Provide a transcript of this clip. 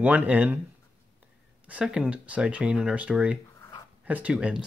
One N. The second side chain in our story has two N's.